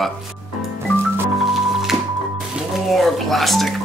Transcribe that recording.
More plastic.